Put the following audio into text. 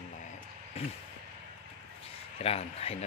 ច្រើនហើយ។